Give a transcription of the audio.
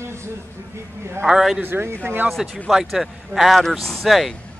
All right, is there anything else that you'd like to add or say?